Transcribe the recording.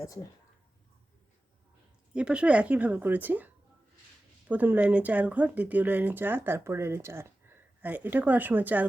আছে। এ পাশেও একইভাবে করেছি, প্রথম লাইনে 4 ঘর, দ্বিতীয় লাইনে 4, তারপর লাইনে 4। আর এটা করার সময় 4।